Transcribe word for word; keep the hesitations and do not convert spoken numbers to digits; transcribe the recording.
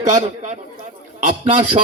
সরকার আপনার।